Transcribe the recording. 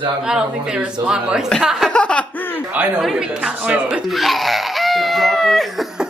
I don't think they respond like that. I know who it is. So.